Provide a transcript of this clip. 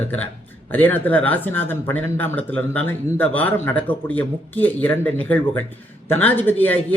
இருக்கிறார். அதே நேரத்தில் ராசிநாதன் 12ஆம் இடத்துல இருந்தாலும் இந்த வாரம் நடக்கக்கூடிய முக்கிய இரண்டு நிகழ்வுகள், தனாதிபதியாகிய